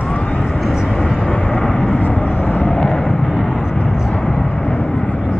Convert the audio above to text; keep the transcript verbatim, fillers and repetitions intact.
(no speech)